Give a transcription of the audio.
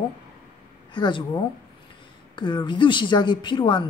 해가지고 그 redo 시작이 필요한.